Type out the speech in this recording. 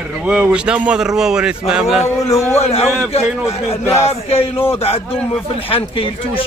الرواول. شنو هما هاد الرواول اللي تسمعهم؟ الرواول هو العود كينوض من الناب كينوض عندهم في الحن كيلتوش.